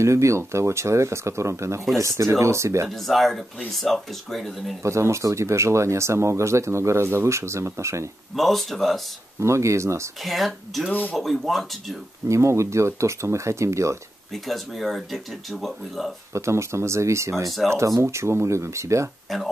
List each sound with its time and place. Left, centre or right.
0.0 s speech: right
2.9 s speech: centre
4.8 s speech: right
8.4 s speech: centre
9.4 s speech: right
10.2 s speech: centre
10.9 s speech: left
11.1 s speech: centre
12.3 s speech: right
14.3 s speech: centre
16.3 s speech: right